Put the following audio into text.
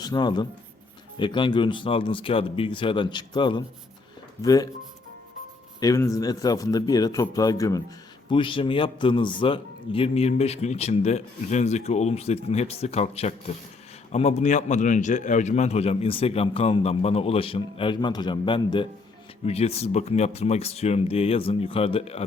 Alın. Ekran görüntüsünü aldığınız kağıdı bilgisayardan çıktı alın ve evinizin etrafında bir yere toprağa gömün. Bu işlemi yaptığınızda 20-25 gün içinde üzerinizdeki olumsuz etkinin hepsi kalkacaktır. Ama bunu yapmadan önce Ercüment Hocam Instagram kanalından bana ulaşın. Ercüment Hocam, ben de ücretsiz bakım yaptırmak istiyorum diye yazın. Yukarıda.